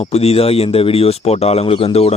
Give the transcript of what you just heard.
புதிதாக எந்த வீடியோஸ் போட்டாலும் உங்களுக்கு வந்து.